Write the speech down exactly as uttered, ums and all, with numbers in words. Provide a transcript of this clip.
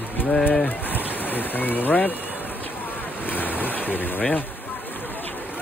There, he's coming the ramp. He's shooting around.